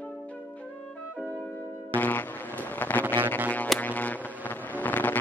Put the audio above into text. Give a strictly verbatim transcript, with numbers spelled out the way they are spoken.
(no speech)